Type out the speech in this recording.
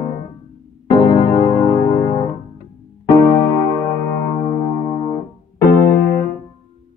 (no speech)